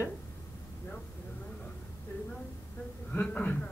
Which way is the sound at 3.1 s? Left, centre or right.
Left.